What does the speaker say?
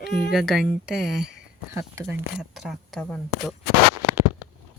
ಈಗ ಗಂಟೆ 10 ಗಂಟೆ ಹತ್ತಿರ ಆಗ್ತಾ ಬಂತು.